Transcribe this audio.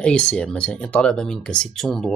أي سعر. مثلا إن طلب منك 60.